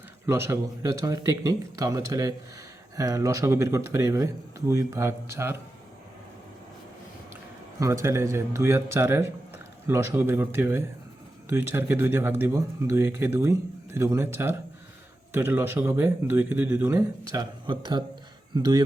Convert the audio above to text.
লসাগু। এটা হচ্ছে আমাদের টেকনিক। তো আমরা চাইলে লসাগু বের করতে পারি এইভাবে, 2 ভাগ 4। আমরা চাইলে যে 2 আর 4-এর লসাগু বের করতে হবে, 2 4কে 2 দিয়ে ভাগ দিব, 2 একে 2, 2 দুগুণে 4। তো এটা লসাগু হবে 2 একে 2, 2 দুগুণে 4, অর্থাৎ 2।